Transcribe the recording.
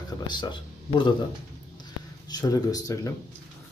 Arkadaşlar, burada da şöyle gösterelim.